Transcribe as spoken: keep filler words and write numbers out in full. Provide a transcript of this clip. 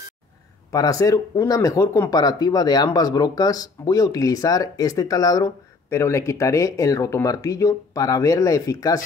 Para hacer una mejor comparativa de ambas brocas, voy a utilizar este taladro, pero le quitaré el rotomartillo para ver la eficacia.